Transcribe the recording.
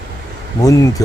문교.